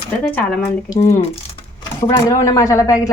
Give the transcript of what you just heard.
చాలా మందికి. ఇప్పుడు అందులో ఉన్న మసాలా ప్యాకెట్లు.